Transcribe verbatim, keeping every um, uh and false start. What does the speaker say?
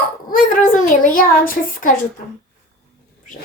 Ви зрозуміли, я вам щось скажу там. Вже.